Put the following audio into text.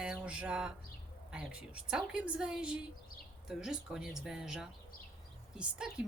Węża. A jak się już całkiem zwęzi, to już jest koniec węża. I z takim